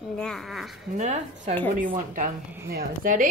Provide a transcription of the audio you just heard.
Nah. No? So what do you want done now? Is that it?